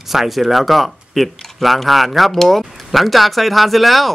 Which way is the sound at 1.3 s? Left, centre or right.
Centre.